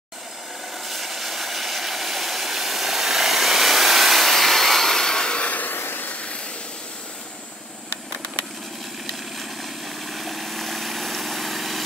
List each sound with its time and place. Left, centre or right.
0.8 s vehicle: centre
5.4 s a sound: left
10.0 s vehicle: centre